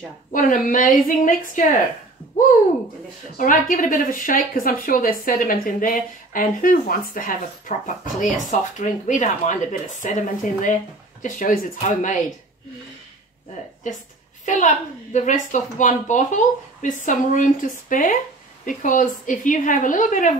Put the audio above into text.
What an amazing mixture. Woo! Delicious. All right, give it a bit of a shake because I'm sure there's sediment in there. And who wants to have a proper clear soft drink? We don't mind a bit of sediment in there. Just shows it's homemade. Just fill up the rest of one bottle with some room to spare, because if you have a little bit of